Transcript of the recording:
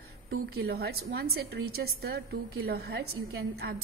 2 kilohertz. Once it reaches the 2 kilohertz, you can